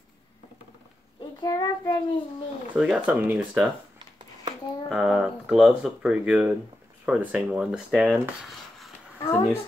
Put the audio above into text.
You cannot bend his knee. So we got some new stuff. Gloves look pretty good. It's probably the same one. The stand. It's a new